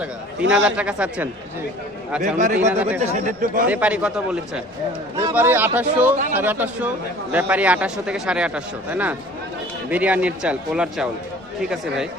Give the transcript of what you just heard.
3000 টাকা চাচ্ছেন। আচ্ছা, উনি 3000 টাকা। ব্যাপারী কত বলেছে? ব্যাপারী 2800, 2850। ব্যাপারী 2800 থেকে 2850, তাই না? বিরিয়ানির চাল, পোলার চাউল। ঠিক আছে ভাই।